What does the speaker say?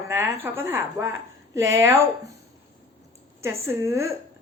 นะเขาก็ถามว่าแล้วจะซื้อ